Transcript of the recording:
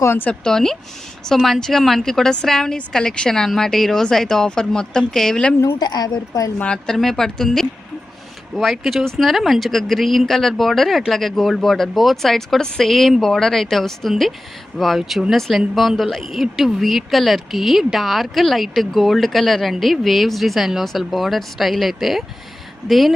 కాన్సెప్ట్తోని. So మంచిగా మనకి కూడా శ్రావణీస్ కలెక్షన్ అనమాట. ఈరోజు అయితే ఆఫర్ మొత్తం కేవలం 150 రూపాయలు మాత్రమే పడుతుంది. వైట్కి చూస్తున్నారా, మంచిగా green colour border, అట్లాగే gold border, both sides కూడా సేమ్ బార్డర్ అయితే వస్తుంది. వావ్, చూడండి అసలు ఎంత బాగుందో. లైట్ వీట్ కలర్కి dark light gold colour అండి. వేవ్స్ డిజైన్లో అసలు బార్డర్ స్టైల్ అయితే దేని.